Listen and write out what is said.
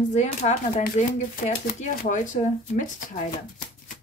Seelenpartner, dein Seelengefährte dir heute mitteilen?